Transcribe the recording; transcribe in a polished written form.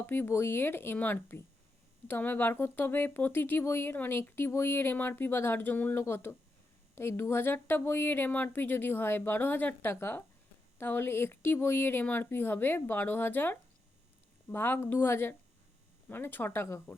Copy বইয়ের MRP. তো আমায় বার করতে হবে প্রতিটি বইয়ের, মানে একটি বইয়ের এমআরপি বা ধার্য মূল্য কত। তাই 2000টা বইয়ের এমআরপি যদি হয় 12,000 টাকা, তাহলে একটি বইয়ের এমআরপি হবে 12,000 ভাগ 2000, মানে 6 টাকা করে।